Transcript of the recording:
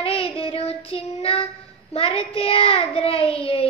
ಮರೆದಿರು ಚಿನ್ನ ಮರೆತೆ ಆದ್ರಯ್ಯ.